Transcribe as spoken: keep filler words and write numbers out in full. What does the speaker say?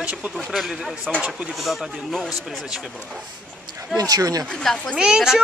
Început lucrările s-au început de pe data de nouăsprezece februarie. Minciune. Când a fost eliberat?